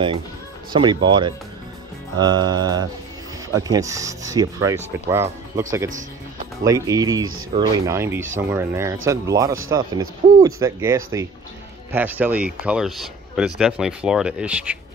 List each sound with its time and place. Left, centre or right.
0.7 s speech: centre